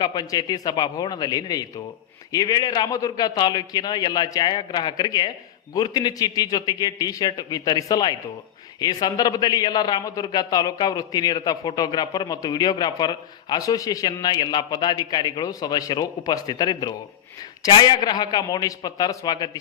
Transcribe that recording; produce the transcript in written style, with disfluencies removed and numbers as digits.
ಪಂಚಾಯಿತಿ ಸಭಾಭವನದಲ್ಲಿ ನಡೆಯಿತು. ಈ ವೇಳೆ ರಾಮದುರ್ಗ ತಾಲೂಕಿನ ಎಲ್ಲ ಛಾಯಾಗ್ರಾಹಕರಿಗೆ ಗುರುತಿನ ಚೀಟಿ ಜೊತೆಗೆ ಟಿ ಶರ್ಟ್ ವಿತರಿಸಲಾಯಿತು. ಈ ಸಂದರ್ಭದಲ್ಲಿ ಎಲ್ಲ ರಾಮದುರ್ಗ ತಾಲೂಕಾ ವೃತ್ತಿನಿರತ ಫೋಟೋಗ್ರಾಫರ್ ಮತ್ತು ವಿಡಿಯೋಗ್ರಾಫರ್ ಅಸೋಸಿಯೇಷನ್ನ ಎಲ್ಲ ಪದಾಧಿಕಾರಿಗಳು, ಸದಸ್ಯರು ಉಪಸ್ಥಿತರಿದ್ದರು. ಛಾಯಾಗ್ರಾಹಕ ಮೌನೇಶ್ ಪತ್ತಾರ್ ಸ್ವಾಗತಿಸಿ.